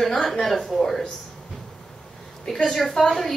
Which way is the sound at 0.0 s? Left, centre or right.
Centre.